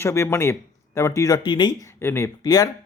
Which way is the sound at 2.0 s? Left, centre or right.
Left.